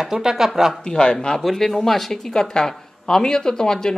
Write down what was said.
এত টাকা প্রাপ্তি হয়। মা বললেন, ওমা সে কি কথা, আমিও তো তোমার জন্য।